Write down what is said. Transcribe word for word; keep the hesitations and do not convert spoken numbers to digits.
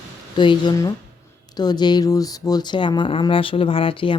তো এই জন্য তো যেই রুলস বলছে আমরা আসলে ভাড়াটিয়া।